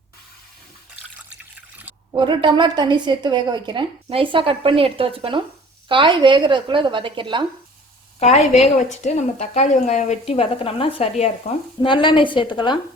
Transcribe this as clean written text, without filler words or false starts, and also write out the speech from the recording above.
ஒரு டம்ளர் தண்ணி சேர்த்து வேக வைக்கிறேன். நைஸாக கட் பண்ணி எடுத்து வச்சுக்கணும். காய் வேகிறதுக்குள்ளே அதை வதக்கிடலாம். காய் வேக வச்சுட்டு நம்ம தக்காளி வெங்காயம் வெட்டி வதக்கினோம்னா சரியாக இருக்கும். நல்லெண்ணெய் சேர்த்துக்கலாம்.